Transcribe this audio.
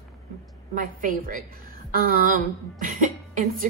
My favorite. Instagram.